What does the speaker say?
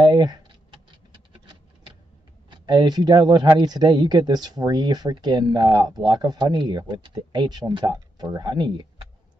And if you download Honey today, you get this free freaking block of honey with the H on top for honey.